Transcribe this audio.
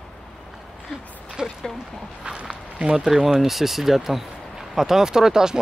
Смотри, вон они все сидят там. А там на второй этаж.